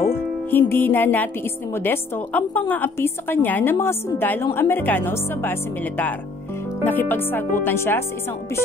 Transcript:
Hindi na natiis ni Modesto ang pang-aapi sa kanya ng mga sundalong Amerikano sa base militar. Nakipagsagutan siya sa isang opisyal.